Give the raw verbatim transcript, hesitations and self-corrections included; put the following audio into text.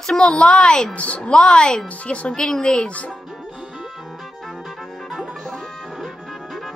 Some more lives! Lives! Yes, I'm getting these.